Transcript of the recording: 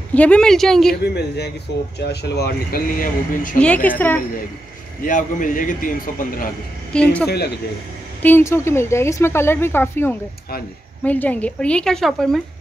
ये भी मिल जाएंगी? ये भी मिल जाएगी, 150 शलवार निकलनी है वो भी इंशाल्लाह ये किस तरह मिल जाएगी। ये आपको मिल जाएगी 315 की, 300 लग जाएगा। 300 की मिल जाएगी। इसमें कलर भी काफ़ी होंगे। हाँ जी मिल जाएंगे। और ये क्या शॉपर में?